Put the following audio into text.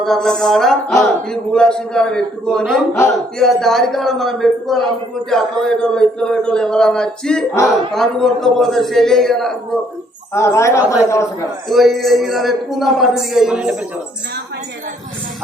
కాడ ఈ భూలక్ష్మి కాడ పెట్టుకొని ఇక దాని కాడ మనం పెట్టుకొని అమ్ముకుంటే అట్లా పోయేటోళ్ళు ఇట్లా పోయేటోళ్ళు ఎవరన్నా వచ్చి పండు కొనుక్కోపోతారు. చెల్లి నాకు ఇలా పెట్టుకుందాం పాటు. ఇక.